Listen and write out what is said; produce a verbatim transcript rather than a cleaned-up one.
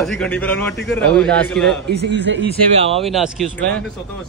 अविनाश की इसे इसे इसे भी आवा अविनाश की उसमें।